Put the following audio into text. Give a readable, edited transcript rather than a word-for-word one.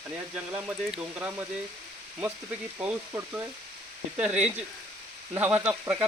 आणि या जंगलामध्ये, डोंगरामध्ये मस्तपैकी पाऊस पडतोय. इथं रेंज नावाचा प्रकार.